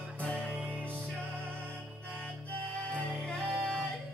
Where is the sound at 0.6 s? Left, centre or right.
Left.